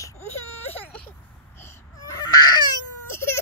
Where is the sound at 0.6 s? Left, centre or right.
Left.